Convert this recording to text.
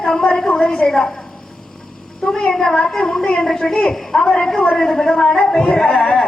கம்பருக்கு உதவி செய்தார். துமி என்ற வார்த்தை உண்டு என்று சொல்லி அவருக்கு ஒரு விதமான பெயர்.